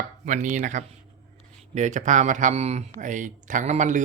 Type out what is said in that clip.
วันนี้นะครับ เดี๋ยวจะพามาทำไอ้ถังน้ำมันเรือ